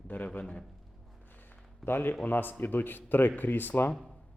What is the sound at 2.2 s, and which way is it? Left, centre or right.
Speech, left.